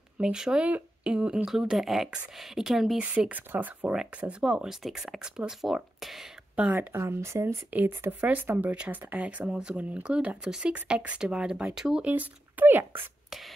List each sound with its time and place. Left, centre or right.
0.2 s speech: centre
3.0 s speech: right
3.9 s speech: centre
4.8 s speech: centre
5.6 s speech: centre
6.5 s speech: right
6.9 s speech: right
8.2 s speech: right
9.5 s speech: centre
12.0 s speech: right